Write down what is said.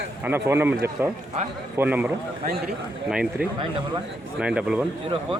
అన్న, phone number చెప్తావా? Phone number? 93. 93. 911. 911. 04.